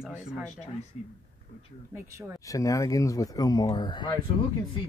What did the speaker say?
It's always hard to Tracy Butcher. Make sure. Shenanigans with Omar. All right, so who can see